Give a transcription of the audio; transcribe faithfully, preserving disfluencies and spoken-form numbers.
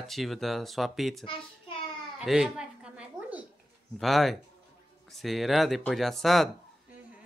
Da sua pizza? Acho que a, a minha vai ficar mais bonita. Vai? Será depois de assado? Uhum.